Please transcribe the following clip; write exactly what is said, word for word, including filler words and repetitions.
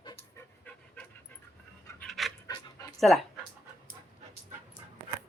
चला.